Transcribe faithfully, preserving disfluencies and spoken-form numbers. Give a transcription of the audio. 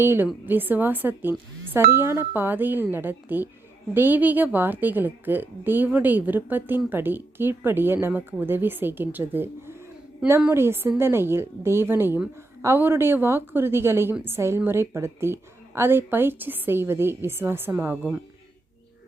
மேலும் விசுவாசத்தின் சரியான பாதையில் நடத்தி தெய்வீக வார்த்தைகளுக்கு தேவனுடைய விருப்பத்தின்படி கீழ்ப்படிய நமக்கு உதவி செய்கின்றது. நம்முடைய சிந்தனையில் தேவனையும் அவருடைய வாக்குறுதிகளையும் செயல்முறைப்படுத்தி அதை பயிற்சி செய்வதே விசுவாசமாகும்.